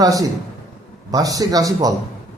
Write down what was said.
রাশির বার্ষিক রাশিফল।